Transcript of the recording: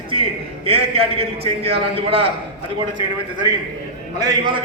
ఇచ్చి ఏ కేటగిరీలు చేంజ్ చేయాలని కూడా అది కూడా చేయడం అయితే జరిగింది. అలాగే ఇవాళ.